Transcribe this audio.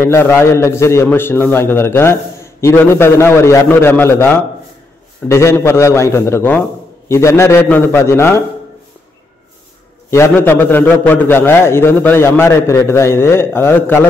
Royal luxury எமல்ஷன்லேருந்து வாங்கிட்டு வந்திருக்கேன். இது வந்து பார்த்தீங்கன்னா ஒரு 200 ml தான் டிசைன் போடுறதுக்காக வாங்கிட்டு வந்திருக்கோம். இது என்ன ரேட்னு வந்து பார்த்தீங்கன்னா 252 ரூபா போட்டிருக்காங்க. இது வந்து பார்த்தீங்கன்னா MRP rate தான் இது. அதாவது கலர்.